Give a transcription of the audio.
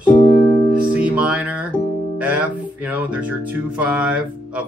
C minor, F, you know, there's your 2-5 of